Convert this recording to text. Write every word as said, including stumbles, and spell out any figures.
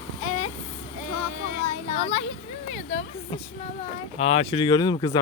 Evet. Tuhaf olaylar. Vallahi hiç bilmiyordum. Kızışmalar. Aa, şurayı gördünüz mü kızlar?